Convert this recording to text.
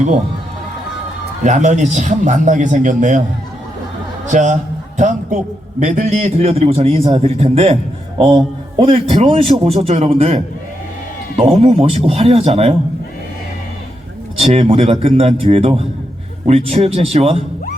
그리고 라면이 참 맛나게 생겼네요. 자, 다음 곡 메들리 들려드리고 저는 인사드릴 텐데 오늘 드론쇼 보셨죠, 여러분들? 너무 멋있고 화려하지 않아요? 제 무대가 끝난 뒤에도 우리 최혁진 씨와